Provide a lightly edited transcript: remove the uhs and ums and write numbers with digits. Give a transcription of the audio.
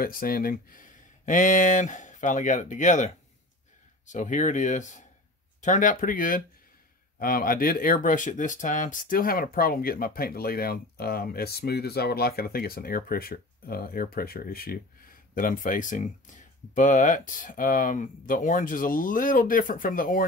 Wet sanding, and finally got it together. So here it is. Turned out pretty good. I did airbrush it this time. Still having a problem getting my paint to lay down as smooth as I would like it. I think it's an air pressure issue that I'm facing. But the orange is a little different from the orange.